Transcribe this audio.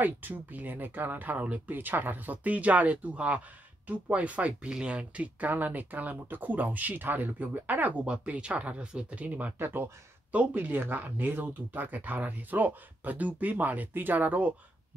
2 billion နဲ့ကမ်းလှမ်းထားတာကိုလည်းပယ်ချထားတယ်ဆိုတော့တေးကြတယ်သူဟာ2.5 billion ထိကမ်းလှမ်းနဲ့ကမ်းလှမ်းမှုတစ်ခုတောင်ရှိထားတယ်လို့ပြောပြီးအဲ့ဒါကိုပါပယ်ချထားတယ်ဆိုတဲ့သတင်းတွေမှာတက်တော့3 billion ကအနည်းဆုံးသူ target ထားတာတယ်ဆိုတော့ဘယ်သူပေးမှာလဲတေးကြတာတော့။